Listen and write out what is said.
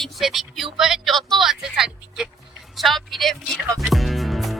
সেদিক view point যত আছে চারিদিকে সব ভিড়ে ভিড় হবে।